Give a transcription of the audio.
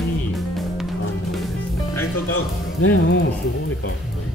いい観音ですね。内装と合うね、うん、すごいかっこいい。